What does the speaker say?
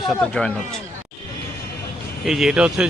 সাথে জয়েন হচ্ছে। এই যে এটা হচ্ছে।